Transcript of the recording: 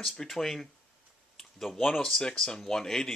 Between the 106 and 180